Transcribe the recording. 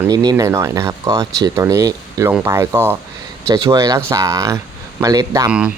นิดๆหน่อยๆนะครับ ก็ฉีดตัวนี้ลงไปก็จะช่วยรักษาเมล็ดดำ